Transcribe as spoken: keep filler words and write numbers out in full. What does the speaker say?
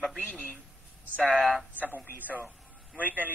Mabini sa sampung piso. Ngunit.